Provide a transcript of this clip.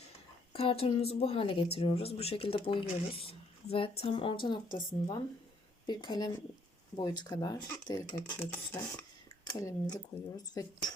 Kartonumuzu bu hale getiriyoruz. Bu şekilde boyuyoruz ve tam orta noktasından bir kalem boyutu kadar delik açıyoruz ve kalemimizi koyuyoruz ve